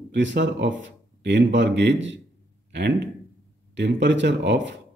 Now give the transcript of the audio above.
Pressure of 10 bar gauge and temperature of